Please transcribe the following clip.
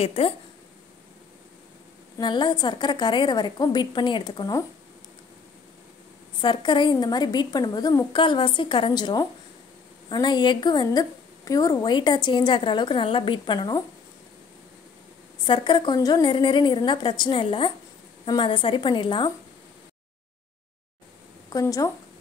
சேர்த்து நல்லா சர்க்கரை கரையிற வரைக்கும் பீட் பண்ணி எடுத்துக்கணும். சர்க்கரை இந்த மாதிரி பீட் பண்ணும்போது முக்கால்வாசி கரைஞ்சிரும். ஆனால் எக்கு வந்து பியூர் ஒயிட்டாக சேஞ்ச் ஆகிற அளவுக்கு நல்லா பீட் பண்ணணும். சர்க்கரை கொஞ்சம் நெரு நெருன்னு இருந்தால் பிரச்சனை இல்லை, நம்ம அதை சரி பண்ணிடலாம். கொஞ்சம்.